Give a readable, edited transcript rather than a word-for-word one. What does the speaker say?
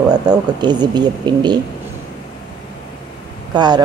తర్వాత 1 కేజీ బియ్యం పిండి, కారం.